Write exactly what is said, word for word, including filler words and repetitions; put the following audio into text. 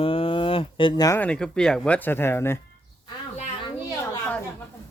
อเฮ็ดหยังอันนี้คือเปียกเบิดซะแถวนี่ อ้าว ล้างเหี่ยวล้าง